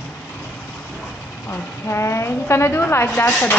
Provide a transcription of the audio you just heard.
Okay, you're gonna do like that for the